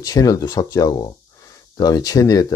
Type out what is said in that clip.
채널도 삭제하고, 그 다음에 채널에.